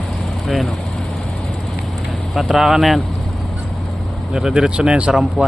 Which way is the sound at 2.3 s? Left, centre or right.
Centre.